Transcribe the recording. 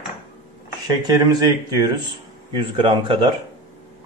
Şekerimizi ekliyoruz. 100 gram kadar.